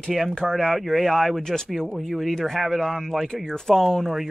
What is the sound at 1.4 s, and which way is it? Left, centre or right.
Speech, centre.